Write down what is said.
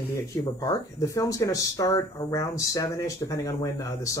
Be at Kueber Park. The film's going to start around 7-ish, depending on when the